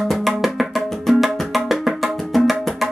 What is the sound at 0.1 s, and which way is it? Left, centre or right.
Music, centre.